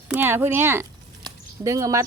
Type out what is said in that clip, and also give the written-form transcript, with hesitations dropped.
เนี่ยพวกเนี้ย ดึงออกมา